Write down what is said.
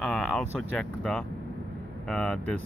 Also check the this.